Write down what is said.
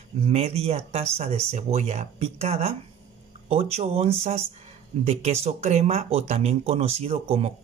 Media taza de cebolla picada, 8 onzas de queso crema o también conocido como